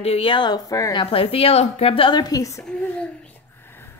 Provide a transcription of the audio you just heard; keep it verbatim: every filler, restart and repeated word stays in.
Do yellow first. Now play with the yellow. Grab the other piece.